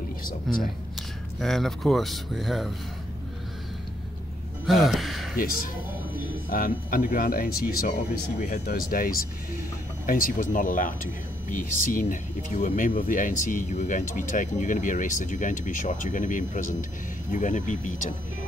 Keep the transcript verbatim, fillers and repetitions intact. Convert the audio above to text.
Beliefs, I would mm. say. And of course, we have. Uh, yes. Um, underground A N C, so obviously we had those days. A N C was not allowed to be seen. If you were a member of the A N C, you were going to be taken, you're going to be arrested, you're going to be shot, you're going to be imprisoned, you're going to be beaten.